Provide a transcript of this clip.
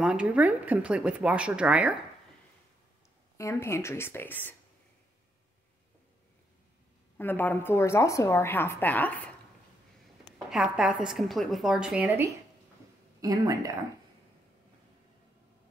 Laundry room, complete with washer dryer and pantry space. On the bottom floor is also our half bath. Half bath is complete with large vanity and window.